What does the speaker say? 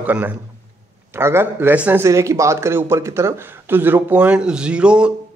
करना है। अगर रेजिस्टेंस एरिया की बात करें ऊपर की तरफ तो 0.0।